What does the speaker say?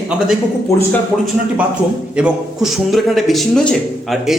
আমরা দেখবো খুব পরিষ্কার পরিচ্ছন্ন একটি বাথরুম এবং খুব সুন্দর এখানে একটা বেসিন রয়েছে। আর এই